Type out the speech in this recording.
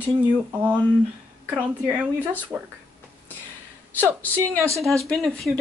Continue on Kramptrier and Weavess work. So, seeing as it has been a few